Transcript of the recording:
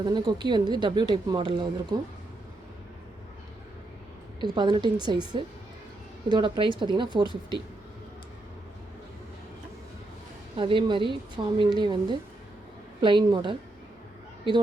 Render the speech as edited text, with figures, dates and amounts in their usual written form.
கொக்கி வந்து W type மாடலில் வந்திருக்கும். இது 18 இன்ச் சைஸு. இதோட ப்ரைஸ் பார்த்திங்கன்னா 450. அதே மாதிரி ஃபார்மிங்லேயே வந்து ப்ளைன் மாடல். இதோட.